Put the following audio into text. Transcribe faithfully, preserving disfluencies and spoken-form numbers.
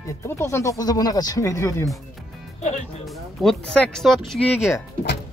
Yetdimi to'qson to'qqizda bunaqa chiqmaydi-yu deyman. O'ttiz sakkiz ot kuchiga ega.